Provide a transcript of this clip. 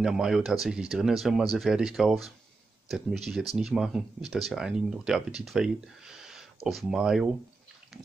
Der Mayo tatsächlich drin ist, wenn man sie fertig kauft. Das möchte ich jetzt nicht machen. Nicht, dass hier einigen noch der Appetit vergeht auf Mayo.